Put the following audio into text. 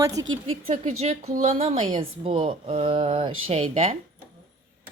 Otomatik iplik takıcı kullanamayız bu şeyde.